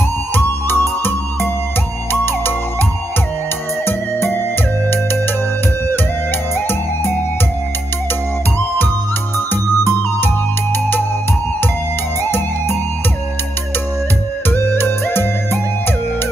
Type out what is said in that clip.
(no speech)